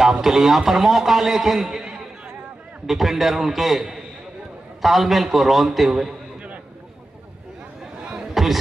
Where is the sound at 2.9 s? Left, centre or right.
Centre.